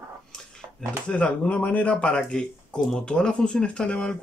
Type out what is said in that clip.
Entonces, de alguna manera, para que, como toda la función está elevada al